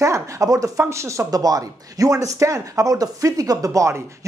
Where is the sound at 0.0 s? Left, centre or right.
Right.